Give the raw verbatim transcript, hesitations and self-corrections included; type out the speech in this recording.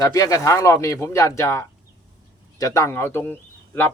ถ้าเปลี่ยนกระถางรอบนี้ผมอยากจะจะตั้งเอาตรงรับ